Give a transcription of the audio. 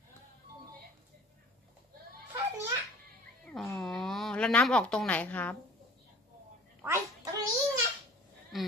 แค่เนี้ย อ๋อ แล้วน้ำออกตรงไหนครับ ไปตรงนี้ไง